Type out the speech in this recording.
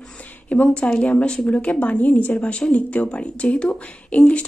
এবং চাইলে আমরা সেগুলোকে বানিয়ে নিজের ভাষায় লিখতেও পারি। যেহেতু ইংলিশটা।